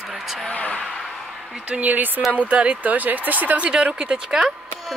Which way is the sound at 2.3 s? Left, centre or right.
Right.